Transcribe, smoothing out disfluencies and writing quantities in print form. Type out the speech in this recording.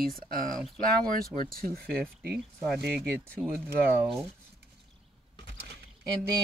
These flowers were $2.50, so I did get two of those. And then